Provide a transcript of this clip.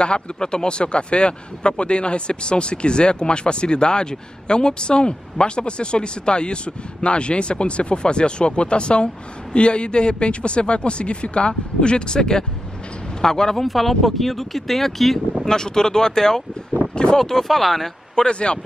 Rápido para tomar o seu café, para poder ir na recepção se quiser, com mais facilidade, é uma opção. Basta você solicitar isso na agência quando você for fazer a sua cotação e aí de repente você vai conseguir ficar do jeito que você quer. Agora vamos falar um pouquinho do que tem aqui na estrutura do hotel, que faltou eu falar, né? Por exemplo,